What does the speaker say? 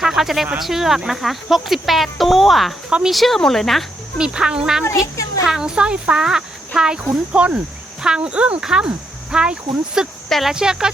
ค่ะเขาจะเรียกว่าเชือกนะคะ 68 ตัวเขามีชื่อหมดเลยนะ มีพังน้ำทิพย์พังสร้อยฟ้า พลายขุนพล พังเอื้องคำพลายขุนศึก แต่ละเชือกก็